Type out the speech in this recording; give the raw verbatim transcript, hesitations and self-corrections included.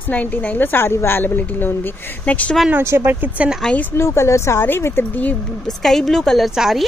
Ninety నైన్లో sorry అవైలబిలిటీలో ఉంది. నెక్స్ట్ వన్ వచ్చేప్పటికి it's an ice blue colour saree with deep sky blue colour saree.